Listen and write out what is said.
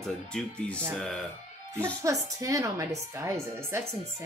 To dupe these. Yeah. These plus 10 on my disguises. That's insane.